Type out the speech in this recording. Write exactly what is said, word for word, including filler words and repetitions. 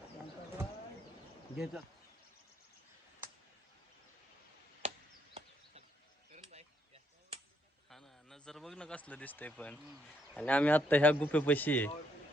हा ना, नजर बघ ना कसलं दिसतंय पण. आणि आम्ही आत्ता ह्या गुफेपाशी आहे.